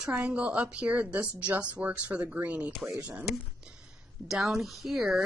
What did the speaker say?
Triangle up here, this just works for the green equation. Down here,